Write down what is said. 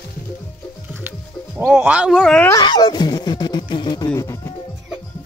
Oh.